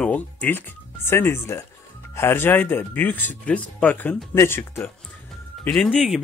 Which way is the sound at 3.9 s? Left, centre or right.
Left.